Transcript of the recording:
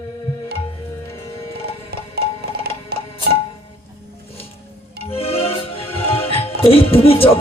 এই তুমি।